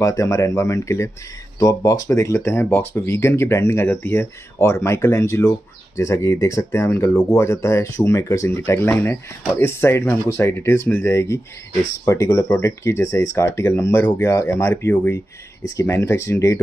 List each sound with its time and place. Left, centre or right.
0.0 s speech: left